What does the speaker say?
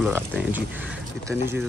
लगाते हैं जी। इतनी चीज़।